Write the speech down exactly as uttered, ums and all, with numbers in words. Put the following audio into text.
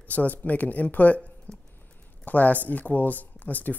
So let's make an input class equals, let's do